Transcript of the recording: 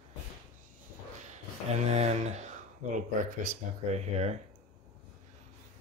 And then a little breakfast nook right here.